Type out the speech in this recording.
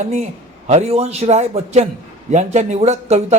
यांनी हरिवंशराय बच्चन यांच्या निवडक कविता.